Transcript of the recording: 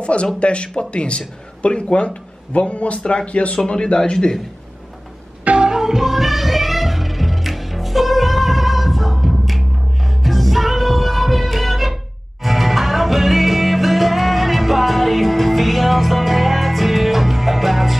Fazer o teste de potência. Por enquanto, vamos mostrar aqui a sonoridade dele. I don't believe that anybody feels the way I do about.